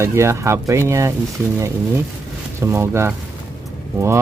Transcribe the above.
Aja HP-nya isinya ini, semoga.